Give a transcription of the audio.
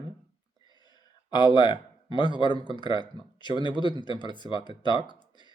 Але ми говоримо конкретно, чи вони будуть над тим працювати? Так.